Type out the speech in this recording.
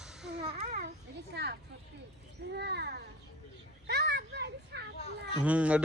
হুম।